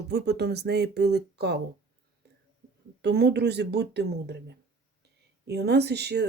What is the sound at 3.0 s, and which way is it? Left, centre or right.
Speech, right.